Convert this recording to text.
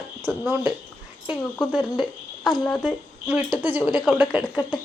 തിന്നോണ്ട് നിങ്ങൾക്കും തരണ്ട്. അല്ലാതെ വീട്ടിലത്തെ ജോലിയൊക്കെ അവിടെ കിടക്കട്ടെ.